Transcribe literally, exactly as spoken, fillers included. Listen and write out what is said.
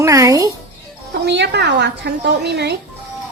ไหน ตรงนี้หรือเปล่าอ่ะ ชั้นโต๊ะมีไหม